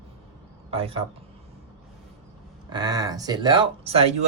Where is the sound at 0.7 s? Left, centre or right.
Centre.